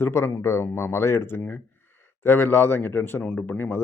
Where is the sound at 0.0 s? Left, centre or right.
Left.